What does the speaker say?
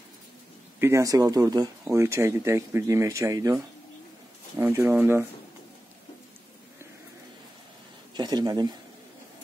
Bir dənəsi qaldı orada. O erkəkdir, dəqiq bildiyim erkək idi o. Ona görə onu da gətirmədim.